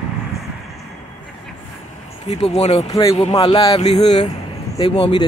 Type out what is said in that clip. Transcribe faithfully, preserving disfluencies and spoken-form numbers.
People wanna play with my livelihood. They want me to